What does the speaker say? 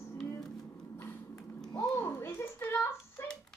Oh, is this the last